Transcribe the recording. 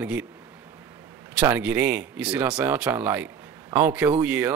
To get in. You see what I'm saying? I'm trying to like, I don't care who you is.